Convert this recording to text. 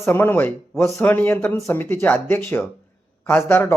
समन्वय व सहनियंत्रण समितीचे अध्यक्ष खासदार डॉ.